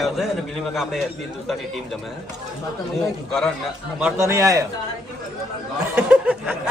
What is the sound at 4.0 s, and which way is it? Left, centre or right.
Speech, centre.